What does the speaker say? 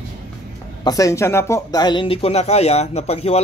Pasensya na po dahil hindi ko na kaya na paghiwalay.